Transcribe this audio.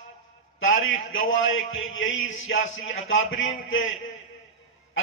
تاریخ گواہ ہے کہ یہی سیاسی اکابرین تھے۔